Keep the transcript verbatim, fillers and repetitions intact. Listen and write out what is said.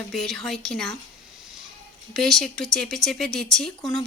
বের হয় কিনা। বেশ একটু চেপে চেপে দিচ্ছি, কোনো।